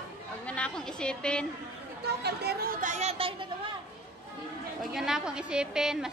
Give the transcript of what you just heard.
Huwag mo na akong isipin. Ito, kaldero. Tayo dalawa. Huwag niyo na akong isipin. Mas